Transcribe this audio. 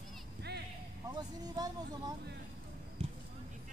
Havasını verme o zaman.